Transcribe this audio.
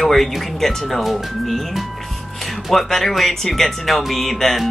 Where you can get to know me. What better way to get to know me than